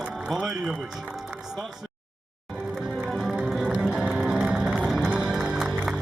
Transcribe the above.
Валерійович, старший.